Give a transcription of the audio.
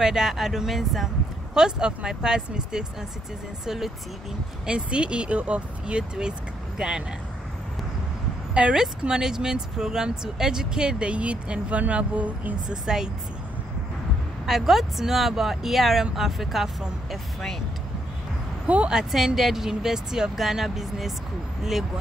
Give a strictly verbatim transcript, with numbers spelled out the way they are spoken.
Freda Addo-Mensah, host of My Past Mistakes on Citizen Solo T V and C E O of Youth Risk Ghana, a risk management program to educate the youth and vulnerable in society. I got to know about E R M Africa from a friend who attended University of Ghana Business School, Legon.